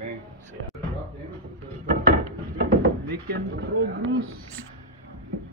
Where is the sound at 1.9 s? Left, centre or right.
Right.